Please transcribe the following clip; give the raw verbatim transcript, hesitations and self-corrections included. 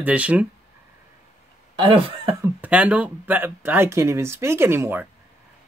Edition. Out of Pandal, I can't even speak anymore.